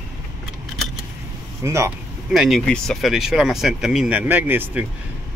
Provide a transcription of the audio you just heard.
Na, menjünk visszafelé is fel, mert szerintem mindent megnéztünk.